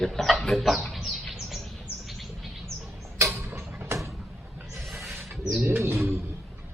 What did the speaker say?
เดี๋ยวตักเดี๋ยวตัก เอ้ย